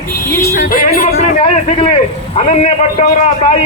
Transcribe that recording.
ಹೆಣ್ಣು ಮಕ್ಕಳಿಗೆ ನ್ಯಾಯ ಸಿಗಲಿ. ಅನನ್ಯ ಭಟ್ ಅವರ ತಾಯಿ.